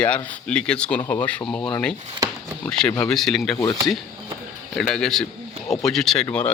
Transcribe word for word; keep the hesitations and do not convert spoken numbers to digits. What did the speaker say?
Air leakage কোনো হবার সম্ভাবনা নেই, আমরা সেভাবেই সিলিংটা করেছি। এটাকে অপোজিট সাইড মারা।